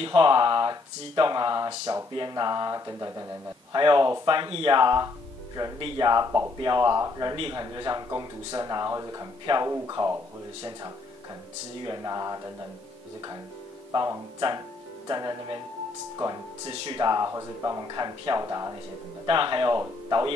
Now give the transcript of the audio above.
划啊、机动啊、小编啊等等等等等，还有翻译啊、人力啊、保镖啊，人力可能就像工读生啊，或者可能票务口或者现场可能支援啊等等，就是可能帮忙站在那边管秩序的啊，或是帮忙看票的啊那些等等。当然还有导演。